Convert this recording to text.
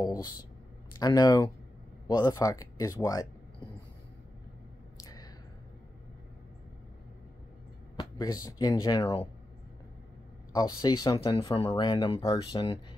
I know what the fuck is what. Because in general, I'll see something from a random person.